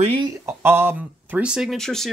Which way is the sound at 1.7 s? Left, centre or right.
Centre.